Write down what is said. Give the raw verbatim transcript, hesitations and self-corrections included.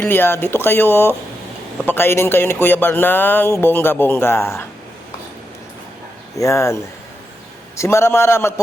Dito kayo. Papakainin kayo ni Kuya Val ng bongga-bongga. Yan. Si Maramara mag.